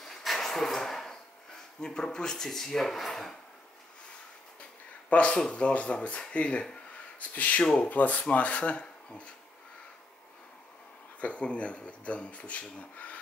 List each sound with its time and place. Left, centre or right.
0.0 s a sound: centre
1.8 s speech: centre
5.1 s speech: left
7.6 s speech: centre
7.9 s speech: left
11.1 s speech: left